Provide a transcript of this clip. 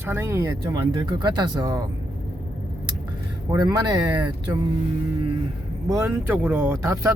산행이 좀 안 될 것 같아서 오랜만에 좀 먼 쪽으로 답사.